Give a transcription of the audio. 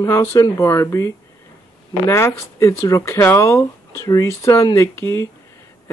House and Barbie. Next, it's Raquel, Teresa, Nikki,